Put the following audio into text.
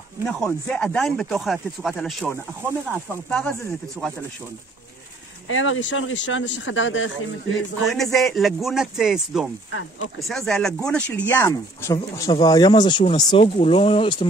נכון, זה עדיין בתוך תצורת הלשון. החומר האפרפר הזה זה תצורת הלשון. הים הראשון ראשון זה שחדר דרך עמק יזרעאל. קוראים לזה לגונת סדום. אוקיי. בסדר? זה הלגונה של ים. עכשיו, הים הזה שהוא נסוג, הוא לא, זאת אומרת,